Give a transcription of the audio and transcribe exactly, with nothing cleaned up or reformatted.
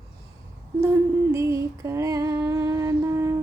धुंदी कळ्यांना.